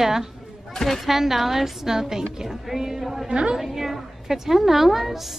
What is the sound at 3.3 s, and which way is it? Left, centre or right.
Speech, right.